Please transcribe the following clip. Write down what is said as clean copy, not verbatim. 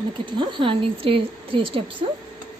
మనకి ఇట్లా hanging three steps.